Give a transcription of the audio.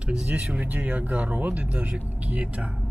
Здесь у людей огороды даже какие-то.